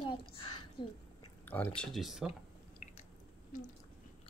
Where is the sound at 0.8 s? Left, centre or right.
Left.